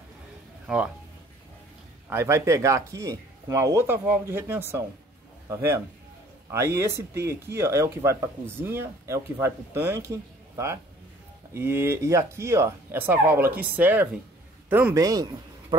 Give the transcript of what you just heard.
Ó. Aí vai pegar aqui com a outra válvula de retenção, tá vendo? Aí esse T aqui, ó, é o que vai pra cozinha, é o que vai pro tanque, tá? E aqui, ó, essa válvula aqui serve também.